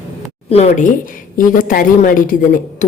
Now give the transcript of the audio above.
ನೋಡಿ, ಈಗ ತರಿ ಮಾಡಿಟ್ಟಿದ್ದೇನೆ.